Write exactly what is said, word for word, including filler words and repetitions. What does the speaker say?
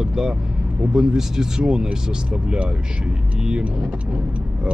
Тогда об инвестиционной составляющей. И